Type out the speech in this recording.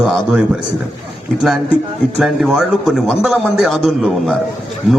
ఆదోని పరిస్థితి. ఇట్లాంటి వాళ్ళు కొన్ని వందల మంది ఆదోనిలో ఉన్నారు.